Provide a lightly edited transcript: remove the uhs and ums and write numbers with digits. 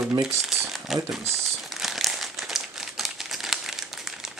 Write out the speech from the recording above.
Mixed items.